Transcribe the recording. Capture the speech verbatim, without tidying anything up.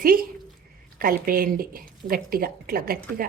కలిపేయండి గట్టిగా, ఇట్లా గట్టిగా.